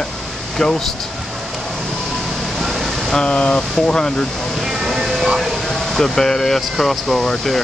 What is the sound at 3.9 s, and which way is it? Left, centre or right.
Speech, centre.